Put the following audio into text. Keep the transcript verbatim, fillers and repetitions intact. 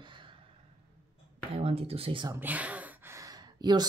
I wanted to say something. Your